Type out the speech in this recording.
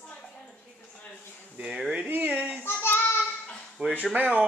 There it is. Where's your mail?